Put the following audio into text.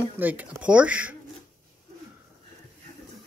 Like a Porsche.